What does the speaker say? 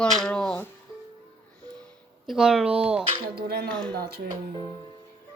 이걸로. 야, 노래 나온다. 조용.